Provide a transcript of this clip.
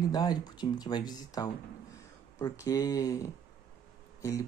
Para o time que vai visitar, porque ele.